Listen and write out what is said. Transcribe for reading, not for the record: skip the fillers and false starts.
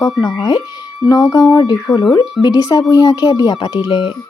নহয়, নগাঁৱৰ ডিফলুৰ বিদিশা ভূঞাকহে বিয়া পাতিলে।